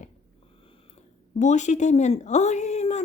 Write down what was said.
무엇이 되면 얼마나.